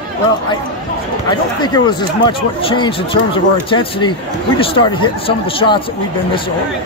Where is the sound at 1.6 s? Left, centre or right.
Centre.